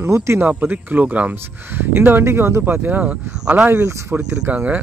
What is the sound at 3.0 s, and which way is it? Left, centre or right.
Speech, right.